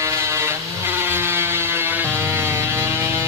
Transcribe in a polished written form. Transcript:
(no speech)